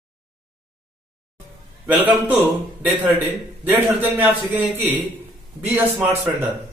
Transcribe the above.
Welcome to day 13। Day 13 में आप सीखेंगे कि be a smart spender.